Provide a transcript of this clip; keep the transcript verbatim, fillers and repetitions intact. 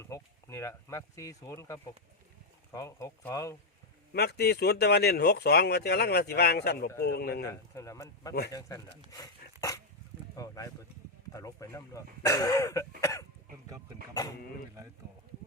หกนี่ละมักสี่ศูนย์ครับหก สองหกสอง มักตีศูนย์แต่ว่าเน้นหกสองว่าจะกำลังว่าสิวางสั่นบ่ปูงหนึงหั่น นั่นล่ะมันมันเป็นจังซั่นล่ะ เอาหลายไปตลกไปนำเนาะ เพิ่นกลับขึ้นกลับลงมันมีหลายตัว